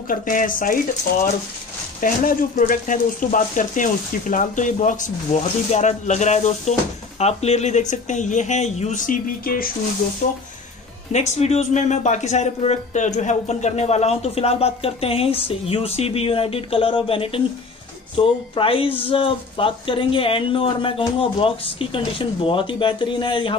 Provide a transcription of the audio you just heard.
करते हैं साइड और पहला जो प्रोडक्ट है दोस्तों बात करते हैं उसकी। फिलहाल तो ये बॉक्स बहुत ही प्यारा लग रहा है दोस्तों, आप क्लियरली देख सकते हैं ये है UCB के शूज़ दोस्तों। नेक्स्ट वीडियोस में मैं बाकी सारे प्रोडक्ट जो है ओपन करने वाला हूं। तो फिलहाल बात करते हैं इस UCB United colour of Benetton. तो प्राइस बात करेंगे एंड में, और मैं कहूँगा बॉक्स की कंडीशन बहुत ही बेहतरीन है। यहाँ।